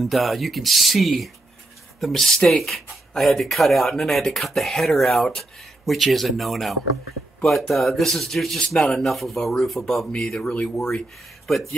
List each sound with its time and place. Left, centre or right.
0.0 s speech: centre
10.5 s speech: left
11.4 s speech: centre